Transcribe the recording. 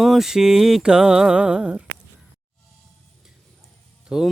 শিকার।